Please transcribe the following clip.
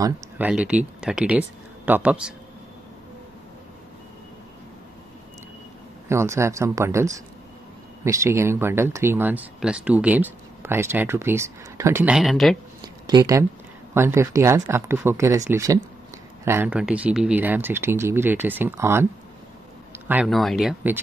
On, validity 30 days, top-ups. We also have some bundles. Mystery Gaming bundle, 3 months plus 2 games, priced at rupees 2900, playtime 150 hours, up to 4K resolution, RAM 20 GB, VRAM 16 GB, ray tracing on. I have no idea which